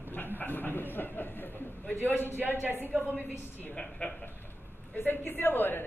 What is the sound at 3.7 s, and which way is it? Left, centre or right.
Speech, left.